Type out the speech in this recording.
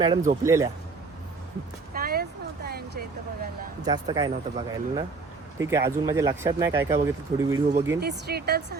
Madam झोपलेल्या. कायच नव्हतं यांच्या इथं बघायला. जास्त काय नव्हतं बघायला ना. ठीक आहे, अजून माझ्या लक्षात नाही काय काय बघितलं, थोडी व्हिडिओ बघीन. ती स्ट्रीटच.